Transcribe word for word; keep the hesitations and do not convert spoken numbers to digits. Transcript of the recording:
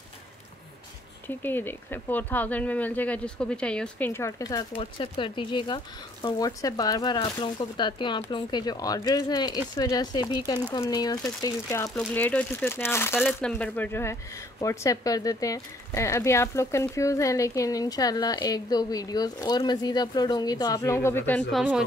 ठीक है, ये देख रहे हैं फोर थाउजेंड में मिल जाएगा। जिसको भी चाहिए स्क्रीनशॉट के साथ व्हाट्सएप कर दीजिएगा। और व्हाट्सएप बार बार आप लोगों को बताती हूँ, आप लोगों के जो ऑर्डर्स हैं इस वजह से भी कंफर्म नहीं हो सकते क्योंकि आप लोग लेट हो चुके होते हैं, आप गलत नंबर पर जो है व्हाट्सएप कर देते हैं। अभी आप लोग कंफ्यूज हैं, लेकिन इंशाल्लाह एक दो वीडियोस और मज़ीद अपलोड होंगी तो आप लोगों को भी कंफर्म हो।